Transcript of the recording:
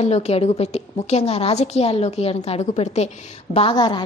లోకి అడుగుపెట్టి, ముఖ్యంగా రాజకీయాల్లోకి కనుక అడుగు పెడితే బాగా.